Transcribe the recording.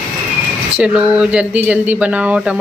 चलो जल्दी जल्दी बनाओ।